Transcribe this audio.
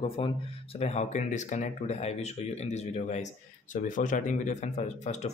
Phone. So how can you disconnect, today I will show you in this video guys. So before starting video friend, first of